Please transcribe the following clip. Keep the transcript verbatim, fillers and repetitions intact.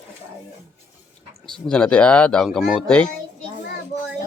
Saan natin ah, daon kamote. Sigma boy.